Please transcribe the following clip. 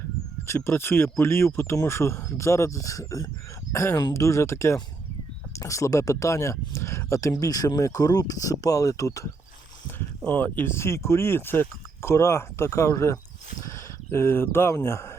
Чи працює полів, тому що зараз дуже таке слабе питання, а тим більше ми кору підсипали тут. О, і в цій корі, це кора така вже давня.